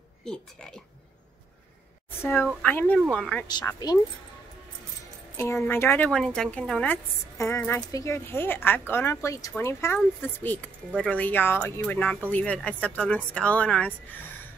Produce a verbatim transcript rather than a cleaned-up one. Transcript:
eat today. So I'm in Walmart shopping, and my daughter wanted Dunkin' Donuts, and I figured, hey, I've gone up like twenty pounds this week. Literally, y'all, you would not believe it. I stepped on the scale and I was